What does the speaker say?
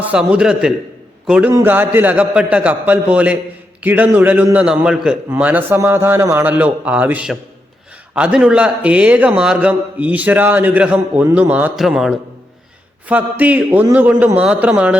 സമുദ്രത്തിൽ കൊടുങ്കാറ്റിലകപ്പെട്ട കപ്പൽ പോലെ കിടന്നുഴലുന്ന നമ്മൾക്ക് മനസമാധാനമാണല്ലോ ആവശ്യം. അതിനുള്ള ഏക മാർഗം ഈശ്വരാനുഗ്രഹം ഒന്നു മാത്രമാണ്. ഭക്തി ഒന്നുകൊണ്ട് മാത്രമാണ്.